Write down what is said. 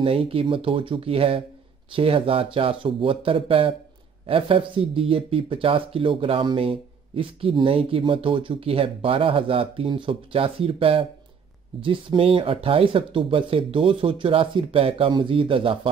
नई कीमत हो चुकी है 6,472 रुपये। FFC DAP 50 kilogram में इसकी नई कीमत हो चुकी है 12,385 रुपये, जिसमें 28 अक्टूबर से 284 रुपये का मज़ीद इजाफा।